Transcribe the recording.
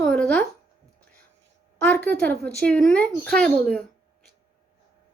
Sonra da arka tarafa çevirme kayboluyor.